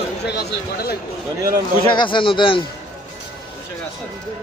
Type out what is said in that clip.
পোশাক আছে না দেন।